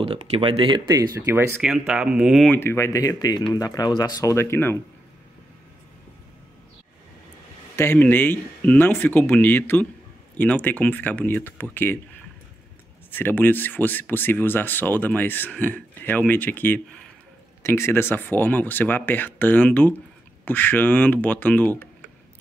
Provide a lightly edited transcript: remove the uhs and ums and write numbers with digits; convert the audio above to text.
Porque vai derreter, isso aqui vai esquentar muito e vai derreter. Não dá pra usar solda aqui não. Terminei, não ficou bonito e não tem como ficar bonito, porque seria bonito se fosse possível usar solda, mas realmente aqui tem que ser dessa forma. Você vai apertando, puxando, botando.